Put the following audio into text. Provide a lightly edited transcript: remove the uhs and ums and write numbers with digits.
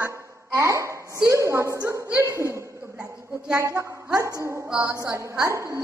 And she wants to eat him. तो Blackie को क्या किया, हर बिल्ली।